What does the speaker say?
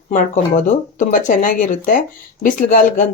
ಮಾಡ್ಕೊಬೋದು. ತುಂಬ ಚೆನ್ನಾಗಿರುತ್ತೆ ಬಿಸಿಲುಗಾಲಕ್ಕಂತೂ.